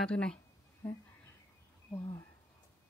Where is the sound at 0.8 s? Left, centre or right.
Left.